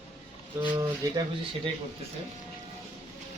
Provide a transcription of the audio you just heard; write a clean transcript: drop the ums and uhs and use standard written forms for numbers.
তো যেটা খুশি সেটাই করতেছে।